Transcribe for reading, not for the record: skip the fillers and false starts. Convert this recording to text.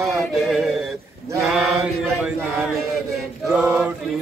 Déet, ñaani ba ñaani dootu.